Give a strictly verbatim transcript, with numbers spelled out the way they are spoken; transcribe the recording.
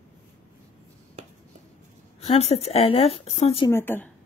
خمسة آلاف سنتيمتر.